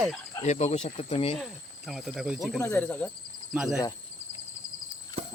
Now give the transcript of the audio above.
हे बघू शकता तुम्ही. आता दाखवतो चिकन माझा आहे.